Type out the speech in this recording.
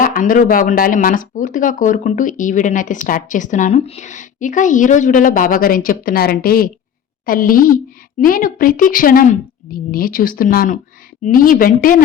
అందరూ బాగుండాలి మనస్ఫూర్తిగా కోరుకుంటూ ఈ వీడియోని అయితే స్టార్ట్ చేస్తున్నాను. ఇక ఈ రోజు వీడియోలో బాబాగారు ఏం చెప్తున్నారంటే, తల్లి, నేను ప్రతి క్షణం నిన్నే చూస్తున్నాను, నీ వెంటే.